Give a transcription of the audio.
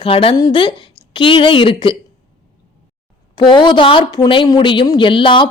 கடந்து கீழே இருக்கு. போதார் புனைமுடியும் எல்லா.